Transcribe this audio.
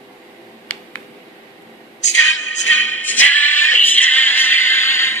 Stop, stop, stop, stop.